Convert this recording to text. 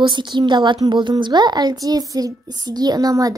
Осы киімді алатын болдыңыз ба, әлде сізге ұнамады?